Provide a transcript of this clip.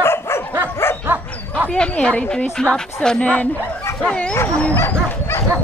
Pieni erityislapsonen. Ei.